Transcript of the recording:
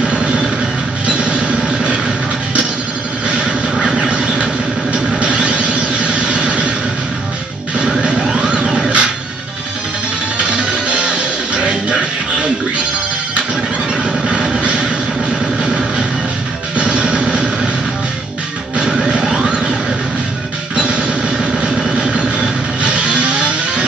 I'm not hungry.